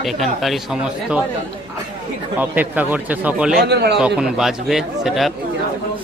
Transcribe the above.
এখানকারই সমস্ত অপেক্ষা করছে সকলে, কখন বাজবে সেটা।